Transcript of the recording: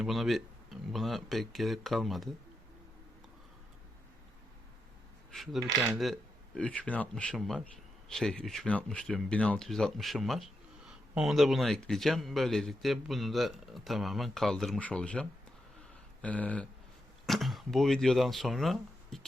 Buna pek gerek kalmadı. Şurada bir tane de 3060'ım var. Şey, 3060 diyorum, 1660'ım var. Onu da buna ekleyeceğim. Böylelikle bunu da tamamen kaldırmış olacağım. Bu videodan sonra.